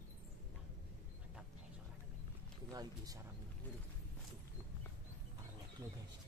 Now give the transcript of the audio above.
Nah, mantap guys, tinggal di sarang. Waduh, tuh, tuh. Arek guys.